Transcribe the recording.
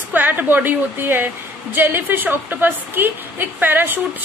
Squat body होती है। Jellyfish octopus की एक पैराशूट।